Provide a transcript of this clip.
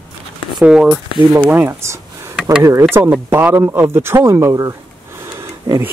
for the Lowrance right here. It's on the bottom of the trolling motor. And